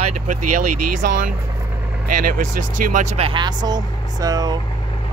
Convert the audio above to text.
To put the LEDs on, and it was just too much of a hassle, so.